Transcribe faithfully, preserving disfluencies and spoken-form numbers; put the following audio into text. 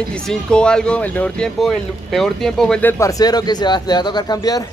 veinticinco algo, el mejor tiempo, el peor tiempo fue el del parcero que se va, le va a tocar cambiar.